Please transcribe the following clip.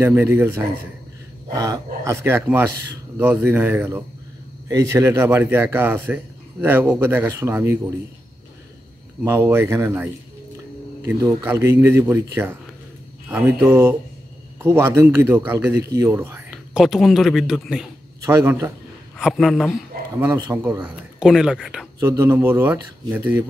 Medical সায়েন্সে। আজকে 1 মাস 10 দিন হয়ে গেল। এই ছেলেটা বাড়িতে একা আছে। যাই হোক, ওকে দেখাশোনা আমিই করি, মা বাবা এখানে নাই। কিন্তু কালকে ইংরেজি পরীক্ষা, আমি তো খুব আতঙ্কিত কালকে যে কী ওর হয়। কতক্ষণ ধরে বিদ্যুৎ নেই? 6 ঘন্টা। আপনার নাম? আমার নাম শঙ্কর রায়। কোন এলাকা এটা? 14 নম্বর ওয়ার্ড, নেতাজি।